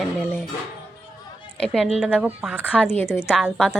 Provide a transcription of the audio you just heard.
প্যান্ডেলে। এই প্যান্ডেলটা দেখো পাখা দিয়ে তৈরি, তাল পাতা।